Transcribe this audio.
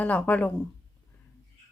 เราก็ลง